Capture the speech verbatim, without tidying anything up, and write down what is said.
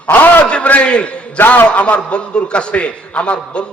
জিবরাইল, যাও আমার বন্ধুর কাছে, আমার বন্ধু।